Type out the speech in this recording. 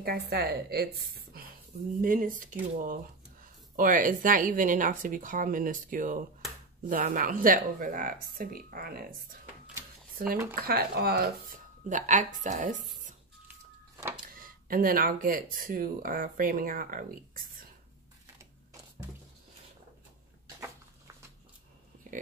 Like I said, it's minuscule, or it's not even enough to be called minuscule, the amount that overlaps, to be honest. So let me cut off the excess, and then I'll get to framing out our weeks. Here